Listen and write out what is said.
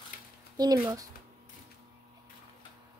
Minnie Mouse.